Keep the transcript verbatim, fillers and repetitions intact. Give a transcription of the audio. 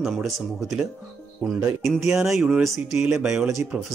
നമ്മുടെ സമൂഹത്തിൽ ഉണ്ട്. ഇന്ത്യാന യൂണിവേഴ്സിറ്റിയിലെ ബയോളജി പ്രൊഫസർ.